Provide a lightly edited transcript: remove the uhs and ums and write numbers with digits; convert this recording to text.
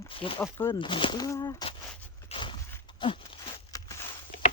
เก็บเอาเฟิร์นทันตัว